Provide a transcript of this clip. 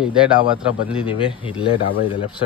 ಇದೇ ಡಾಬಾ ಹತ್ರ ಬಂದಿದ್ದೀವಿ. ಇಲ್ಲೇ ಡಾಬಾ ಇದೆ ಲೆಫ್ಟ್.